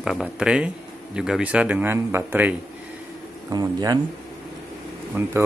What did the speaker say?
Baterai, juga bisa dengan baterai. Kemudian untuk